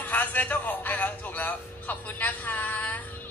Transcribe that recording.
ค้าซื้อเจ้าของไหมครับถูกแล้ว ขอบคุณนะคะ